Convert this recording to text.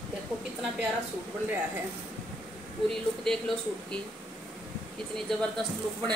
देखो कितना प्यारा सूट बन रहा है, पूरी लुक देख लो सूट की, कितनी जबरदस्त लुक बना।